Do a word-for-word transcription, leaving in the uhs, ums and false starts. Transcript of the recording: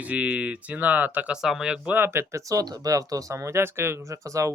Ціна така сама, як була, п'ять тисяч п'ятсот, брав того самого дядька, як вже казав.